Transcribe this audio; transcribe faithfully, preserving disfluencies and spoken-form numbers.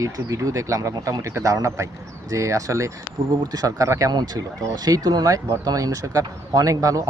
YouTube video দেখলে আমরা মোটামুটি একটা ধারণা পাই যে আসলে পূর্ববর্তী সরকাররা কেমন ছিল। তো সেই তুলনায় বর্তমান ইউনূস সরকার অনেক ভালো।